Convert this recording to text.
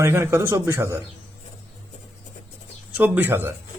এখানে কত? 24,000, 24,000।